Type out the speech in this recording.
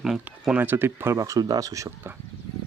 मग कोणाचं ते फळबागसुद्धा असू शकतं.